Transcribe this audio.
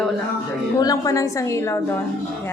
Kulang pa ng isang ilaw doon. Yan.